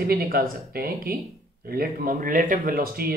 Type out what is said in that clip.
भी निकाल सकते हैं कि हम रिलेटिव वेलोसिटी।